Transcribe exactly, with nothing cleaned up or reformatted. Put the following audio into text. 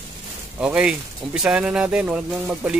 Okay, umpisahan na natin. Huwag nang magpali.